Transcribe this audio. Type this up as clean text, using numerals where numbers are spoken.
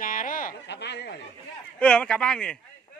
เออ มันกลับมานี่